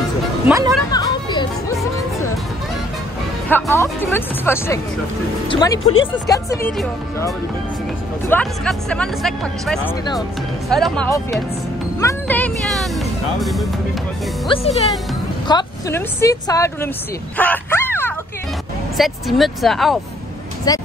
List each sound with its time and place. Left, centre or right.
0.5 s speech: centre
0.9 s music: centre
3.4 s speech: centre
14.5 s speech: centre
17.4 s bow-wow: centre
18.9 s speech: centre
20.7 s speech: centre